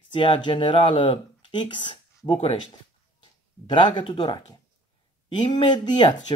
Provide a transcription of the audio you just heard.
Generală X, București. Dragă Tudorache, imediat ce